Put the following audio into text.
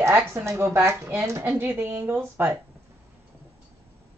X and then go back in and do the angles, but.